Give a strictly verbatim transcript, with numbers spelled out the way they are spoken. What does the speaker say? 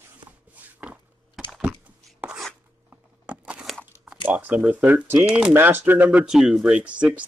Box number thirteen, Master number two, break six.